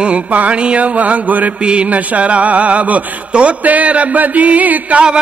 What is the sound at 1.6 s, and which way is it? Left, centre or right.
A man's voice, right.